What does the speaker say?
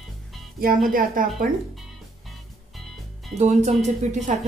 यामध्ये आता आपण 2 चमचे पिठी साखर.